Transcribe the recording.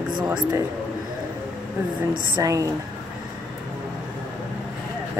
Exhausted. This is insane.